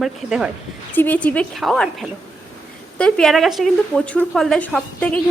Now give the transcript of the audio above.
খেতে হয়, চিবিয়ে চিবিয়ে খাও আর ফেলো। তো এই পেয়ারা গাছটা কিন্তু প্রচুর ফল দেয়, সব থেকে।